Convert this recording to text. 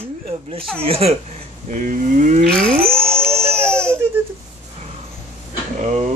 Bless you. Oh.